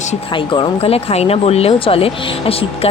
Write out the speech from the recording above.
খাই, গরমকালে খাই না বললেও চলে, আর শীতকাল।